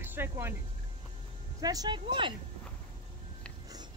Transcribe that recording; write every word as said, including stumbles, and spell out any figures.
Strike one. Is that strike one?